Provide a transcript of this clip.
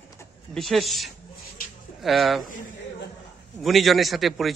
বিশেষ গুণীজনের সাথে পরিচয়।